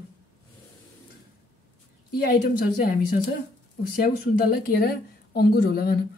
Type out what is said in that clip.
यी आइटम्सहरू चाहिँ हामीसँग छ, स्याउ, सुन्तला, केरा, अङ्गुर होला मानौँ।